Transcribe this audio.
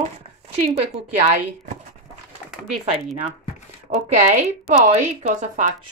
5 cucchiai di farina. Ok, poi cosa faccio?